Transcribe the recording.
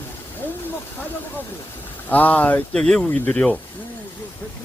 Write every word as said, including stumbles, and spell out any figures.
엄막 다 잡아가고. 아, 저기 외국인들이요. 응, 그.